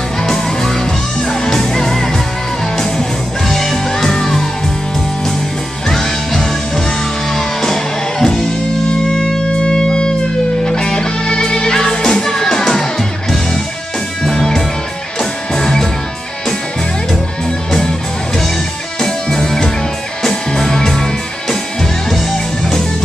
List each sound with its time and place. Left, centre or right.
0.2 s music: centre
5.9 s music: centre
14.2 s music: centre
17.8 s music: centre